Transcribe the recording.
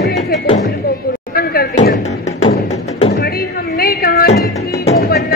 से पुत्र को कुर्बान कर दिया था। पढ़ी हमने कहानी थी वो पन्ना।